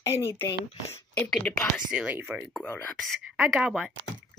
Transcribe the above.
Anything it could possibly for grown-ups. I got one.